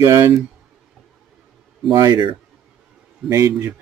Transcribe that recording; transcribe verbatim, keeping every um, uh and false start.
Gun lighter, made in Japan.